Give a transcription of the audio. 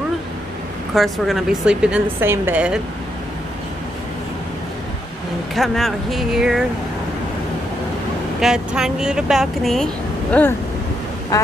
Of course, we're going to be sleeping in the same bed. And come out here. Got a tiny little balcony. Ugh.